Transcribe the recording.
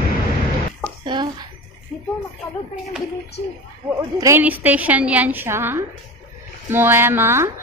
So, Dito, makapalod tayo ng Belichi. Oo, dito. Train station yan siya. Moema.